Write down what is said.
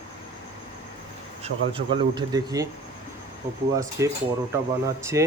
সকাল সকাল উঠে দেখি অপু আজকে পরোটা বানাচ্ছে।